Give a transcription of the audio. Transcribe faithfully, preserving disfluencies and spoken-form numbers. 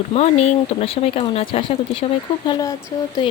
Good morning, তোমরা সবাই কেমন আছো? আশা করছি সবাই খুব ভালো আছো। তো।